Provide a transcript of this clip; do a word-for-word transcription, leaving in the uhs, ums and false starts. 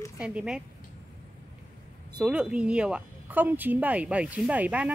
xăng ti mét. Số lượng thì nhiều ạ. Không chín bảy bảy chín bảy ba năm.